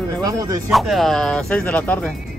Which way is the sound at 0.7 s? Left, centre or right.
Centre.